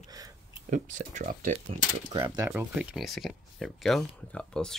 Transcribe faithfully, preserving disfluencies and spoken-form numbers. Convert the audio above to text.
Oops, I dropped it. Let me go grab that real quick. Give me a second. There we go. I got both.